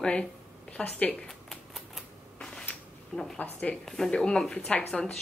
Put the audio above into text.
My plastic, not plastic, my little monthly tags on to